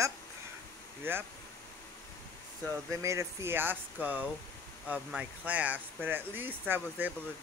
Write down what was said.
Yep. So they made a fiasco of my class, but at least I was able to